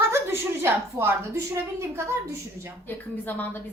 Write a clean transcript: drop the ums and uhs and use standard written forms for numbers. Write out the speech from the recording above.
Da düşüreceğim fuarda. Düşürebildiğim kadar düşüreceğim. Yakın bir zamanda biz